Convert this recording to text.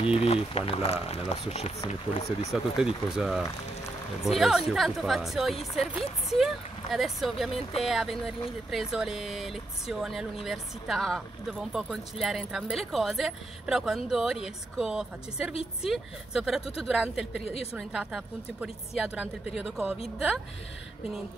Qua nell'associazione Polizia di Stato, te di cosa Sì, io ogni tanto faccio i servizi, adesso ovviamente avendo ripreso le lezioni all'università devo un po' conciliare entrambe le cose, però quando riesco faccio i servizi, soprattutto durante il periodo, io sono entrata appunto in polizia durante il periodo Covid, quindi.